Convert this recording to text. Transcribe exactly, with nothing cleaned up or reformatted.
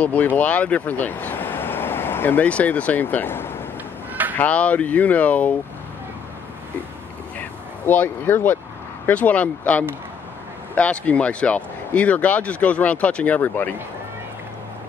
Believe a lot of different things, and they say the same thing. How do you know? Well, here's what here's what I'm I'm asking myself. Either God just goes around touching everybody,